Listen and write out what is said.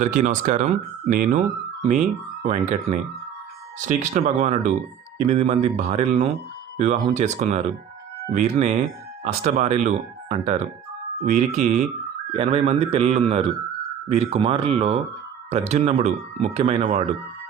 అందరికీ నమస్కారం. నేను మీ వెంకట్ని. శ్రీకృష్ణ భగవానుడు 8 మంది భార్యలను వివాహం చేసుకున్నారు. వీరినే అష్టభార్యలు అంటారు. వీరికి 80 మంది పిల్లలున్నారు. వీరి కుమారుల్లో ప్రద్యుమ్నుడు ముఖ్యమైనవాడు.